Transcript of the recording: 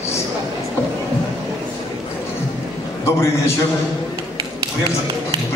Добрый вечер. Прежде